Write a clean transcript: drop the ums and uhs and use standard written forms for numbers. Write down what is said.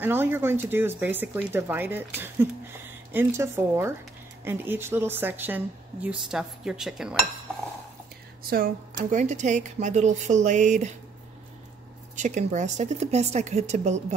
And all you're going to do is basically divide it into four, and each little section you stuff your chicken with. So I'm going to take my little filleted chicken breast. I did the best I could to